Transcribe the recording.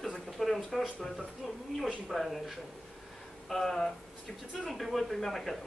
Которые вам скажут, что это, ну, не очень правильное решение. Скептицизм приводит примерно к этому.